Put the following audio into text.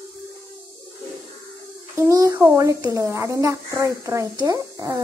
ഇനി ഈ ഹോളിട്ടില്ലേ, അതിന്റെ അപ്പുറം ഇപ്പുറമായിട്ട്.